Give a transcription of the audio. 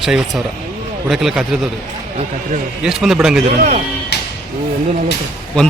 50,000. ಹುಡಕ್ಕೆಲ್ಲ ಖಾತ್ರಿ ಅದಾವ್ರಿ? ಎಷ್ಟು ಬಂದ ಬಿಡಂಗಿದ್ದೀರ? 1.40. ಒಂದು.